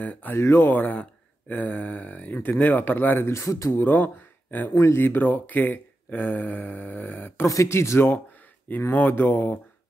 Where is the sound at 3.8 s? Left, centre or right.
Left.